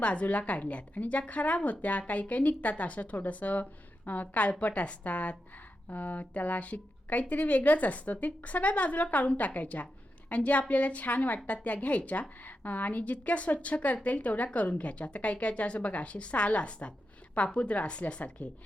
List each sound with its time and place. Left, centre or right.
0.0 s a woman's voice: left